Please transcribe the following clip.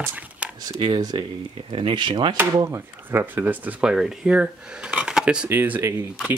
This is an HDMI cable. I can hook it up to this display right here. This is a